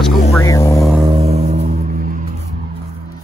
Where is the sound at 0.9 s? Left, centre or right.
Centre.